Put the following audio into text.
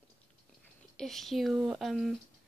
If you